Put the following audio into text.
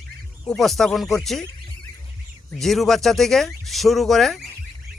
উপস্থাপন করছি। জিরো বাচ্চা থেকে শুরু করে।